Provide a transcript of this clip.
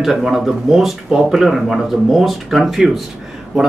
And one of the most popular and one of the most confused, one